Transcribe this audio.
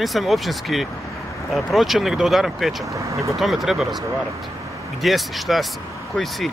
Nisam općinski pročelnik da udaram pečatom, nego o tome treba razgovarati. Gdje si, šta si, koji cilj?